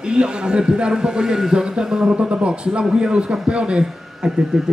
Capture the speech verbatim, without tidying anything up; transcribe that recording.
Y logra respirar un poco Jerison entrando en la rotonda box, la bujía de los campeones.